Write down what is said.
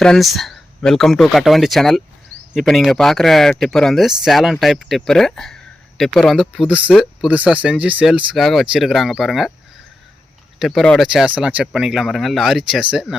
Friends, welcome to Kattavandi channel. இப்போ நீங்கள் பார்க்குற டிப்பர் வந்து சேலம் type tipper. Tipper வந்து புதுசாக செஞ்சு சேல்ஸுக்காக வச்சுருக்குறாங்க பாருங்கள். டிப்பரோட சேஸெல்லாம் செக் பண்ணிக்கலாம் பாருங்கள். Lorry chase.